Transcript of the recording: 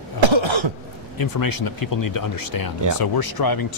Information that people need to understand. And so we're striving